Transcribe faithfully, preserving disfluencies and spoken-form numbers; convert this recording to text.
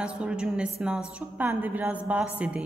Soru cümlesini az çok ben de biraz bahsedeyim.